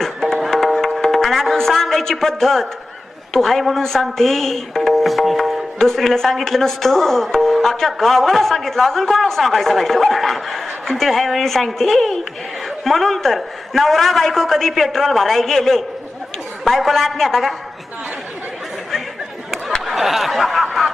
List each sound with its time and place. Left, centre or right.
0.0 s music: centre
3.3 s speech: centre
19.5 s a sound: centre